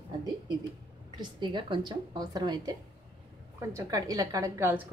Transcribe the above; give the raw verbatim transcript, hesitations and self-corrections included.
అది ఇది క్రిస్పీగా కొంచెం అవసరమైతే కొంచెం కడ ఇలా కడగ కాల్చుకుంటే.